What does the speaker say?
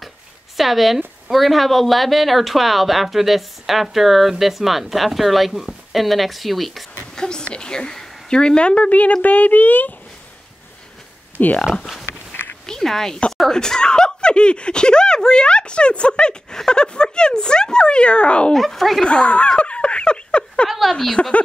7. We're going to have 11 or 12 after this month, after like in the next few weeks. Come sit here. Do you remember being a baby? Yeah. Be nice. Sophie, you have reactions like a freaking superhero. That freaking hurt. I love you, but